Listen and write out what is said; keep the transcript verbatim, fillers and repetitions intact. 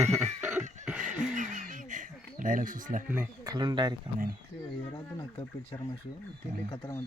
Dialogue सुचला. नाही, खालून डायरेक्ट. नाही. ते हे राहतो ना कपिल शर्मा शो, ते लय खतरा.